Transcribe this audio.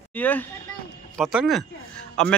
ये पतंग। अब मैं।